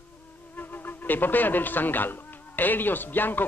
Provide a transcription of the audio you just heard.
Epopea del San Gallo. Helios Bianco.